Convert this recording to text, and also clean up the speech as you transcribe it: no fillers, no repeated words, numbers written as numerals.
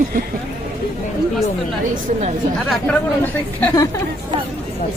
అరే, అక్కడ కూడా ఉన్నారు.